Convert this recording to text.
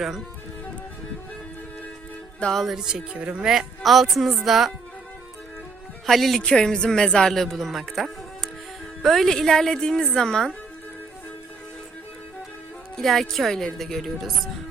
Dağları çekiyorum ve altımızda Halilli köyümüzün mezarlığı bulunmakta. Böyle ilerlediğimiz zaman ileriki köyleri de görüyoruz.